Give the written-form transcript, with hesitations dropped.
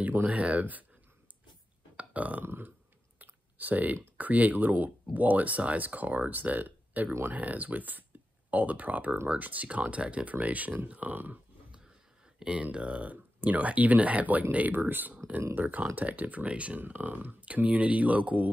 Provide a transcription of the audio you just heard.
You want to have, say, create little wallet-sized cards that everyone has with all the proper emergency contact information. You know, even to have like neighbors and their contact information, community, local.